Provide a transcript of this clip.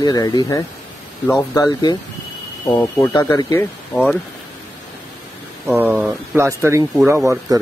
लिए रेडी है, लॉफ डाल के और कोटा करके और प्लास्टरिंग पूरा वर्क कर।